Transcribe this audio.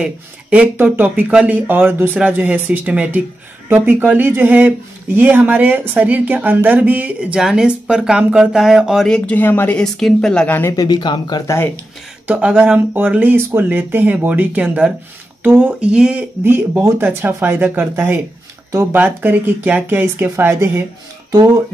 एक तो टॉपिकली और दूसरा जो है सिस्टमेटिक। टॉपिकली जो है ये हमारे शरीर के अंदर भी जाने पर काम करता है और एक जो है हमारे स्किन पर लगाने पे भी काम करता है। तो अगर हम ओरली इसको लेते हैं बॉडी के अंदर तो ये भी बहुत अच्छा फ़ायदा करता है। तो बात करें कि क्या क्या इसके फ़ायदे हैं, तो।